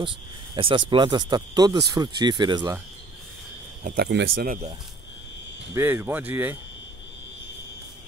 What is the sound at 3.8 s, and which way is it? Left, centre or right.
Speech, right.